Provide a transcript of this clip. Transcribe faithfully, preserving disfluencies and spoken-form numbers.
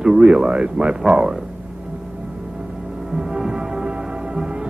To realize my power.